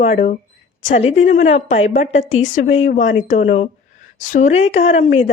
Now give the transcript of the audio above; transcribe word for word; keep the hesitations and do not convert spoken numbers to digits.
వాడు చలిదినమున పైబట్ట తీసివేయు వానితోనూ సూర్యాకారం మీద.